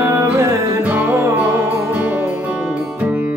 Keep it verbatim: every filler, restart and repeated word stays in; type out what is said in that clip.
Coming home.